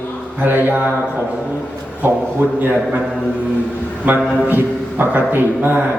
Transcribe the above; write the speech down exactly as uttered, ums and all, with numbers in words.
ภรรยาของของคุณเนี่ยมัน มันผิดปกติมาก